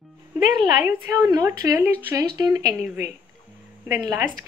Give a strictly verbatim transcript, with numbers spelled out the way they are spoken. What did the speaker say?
Their lives have not really changed in any way. Then last.